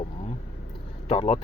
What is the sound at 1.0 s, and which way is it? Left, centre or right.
Speech, left.